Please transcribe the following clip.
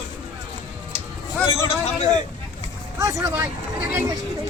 ওই গোটা সামনে দে।